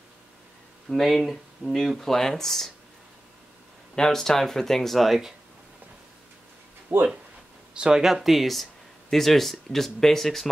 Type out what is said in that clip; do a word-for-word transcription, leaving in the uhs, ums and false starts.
Main new plants. Now it's time for things like wood. So I got these. These are just basic small.